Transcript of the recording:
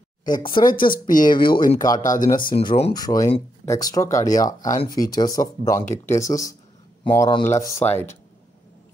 X-ray chest PA view in Kartagener syndrome showing dextrocardia and features of bronchiectasis, more on left side.